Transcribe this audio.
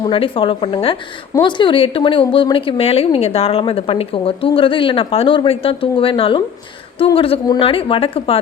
முன்னாடி ஃபாலோ பண்ணுங்கள். மோஸ்ட்லி ஒரு 8 மணி 9 மணிக்கு மேலேயும் நீங்கள் தாராளமாக இதை பண்ணிக்கோங்க. தூங்குறது இல்லை நான் 11 மணிக்கு தான் தூங்குவேன்னாலும் தூங்குறதுக்கு முன்னாடி வடக்கு பார்த்து.